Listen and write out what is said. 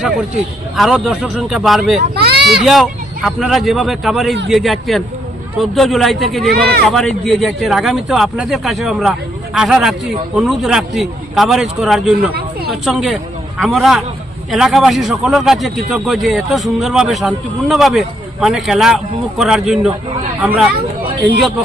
আশা করছি আরও দর্শক সংখ্যা বাড়বে। মিডিয়াও আপনারা যেভাবে কাভারেজ দিয়ে যাচ্ছেন, 14 জুলাই থেকে যেভাবে কাভারেজ দিয়ে যাচ্ছেন, আগামীতেও আপনাদের কাছেও আমরা আশা রাখছি, অনুরোধ রাখছি কাভারেজ করার জন্য। তৎসঙ্গে আমরা এলাকাবাসী সকলের কাছে কৃতজ্ঞ যে এত সুন্দরভাবে শান্তিপূর্ণভাবে মানে খেলা উপভোগ করার জন্য আমরা এনজিওর।